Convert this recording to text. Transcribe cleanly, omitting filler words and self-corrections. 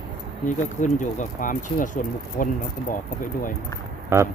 นี่ก็ขึ้นอยู่กับความเชื่อส่วนบุคคลเราก็บอกเขาไปด้วยนะ ครับ